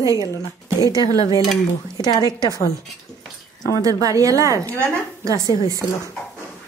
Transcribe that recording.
গেল না। এটা হলো বেলেম্বু, এটা আরেকটা ফল আমাদের বাড়িওয়ালার গাছে হয়েছিল।